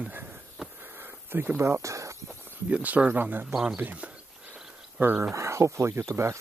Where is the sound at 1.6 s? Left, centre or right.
Right.